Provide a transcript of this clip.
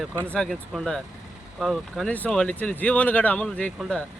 కొనసాగించకుండా కనీసం వాళ్ళు ఇచ్చిన జీవోను కూడా అమలు చేయకుండా.